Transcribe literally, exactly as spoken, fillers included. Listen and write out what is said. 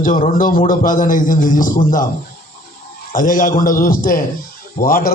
కొంచెం రెండో మూడో ప్రాధాన్యత కింద తీసుకుందాం. అదే కాకుండా చూస్తే వాటర్.